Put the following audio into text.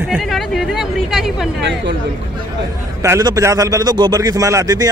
मेरे नोएडा धीरे धीरे अमेरिका ही बन रहा है। बिल्कुल बिल्कुल। पहले तो 50 साल पहले तो गोबर की स्मेल आती थी।